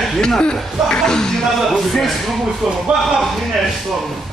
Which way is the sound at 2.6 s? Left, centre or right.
Centre.